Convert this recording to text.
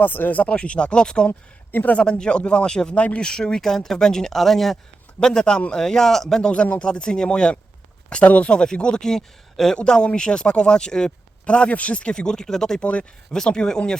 Was zaprosić na KlotzCon. Impreza będzie odbywała się w najbliższy weekend w Będzin Arenie. Będę tam ja, będą ze mną tradycyjnie moje Star Warsowe figurki. Udało mi się spakować prawie wszystkie figurki, które do tej pory wystąpiły u mnie.